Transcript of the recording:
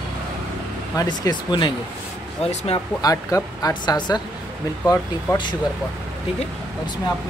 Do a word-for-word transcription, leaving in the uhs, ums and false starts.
आठ इसके स्पून हैंगे। और इसमें आपको आठ कप, आठ saucer, milk pot, tea pot, sugar pot, ठीक है। और इसमें आपको।